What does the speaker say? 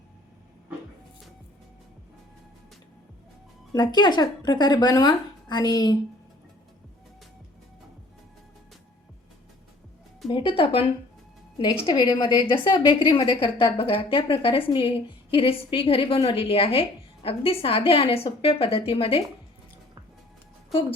नक्की अशा प्रकारे बनवा आणि भेटूत आपण नेक्स्ट व्हिडिओमध्ये. जसं बेकरीमध्ये करतात बघा, त्या प्रकारेच मी ही रेसिपी घरी बनवलेली आहे, अगदी साध्या आणि सोप्या पद्धतीमध्ये. खूप.